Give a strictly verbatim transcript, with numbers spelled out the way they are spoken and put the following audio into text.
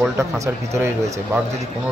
বলটা খাঁচার ভিতরেই রয়েছে। বাঘ যদি কোনো।